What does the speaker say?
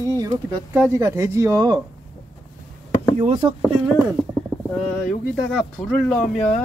이렇게 몇 가지가 되지요. 요 석등은 여기다가 불을 넣으면.